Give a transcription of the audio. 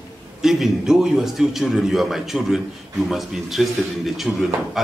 Even though you are still children, you are my children, you must be interested in the children of